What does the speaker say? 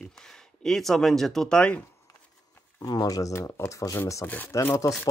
I co będzie tutaj? Może otworzymy sobie w ten oto sposób.